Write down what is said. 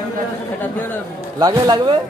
লাগবে লাগবে।